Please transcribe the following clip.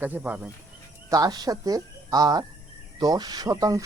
কাছে পাবেন। তার সাথে আর 10%।